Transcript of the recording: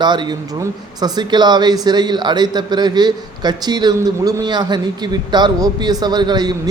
என்றும், சசிகலாவை சிறையில் அடைத்த பிறகு கட்சியிலிருந்து முழுமையாக நீக்கிவிட்டார். ஓபிஎஸ் அவர்களையும்.